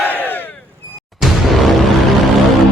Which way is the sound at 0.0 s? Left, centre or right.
Left.